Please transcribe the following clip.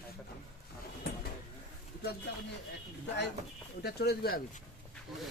দুটা দুটা করে, ওটা চলে দিবে আমি।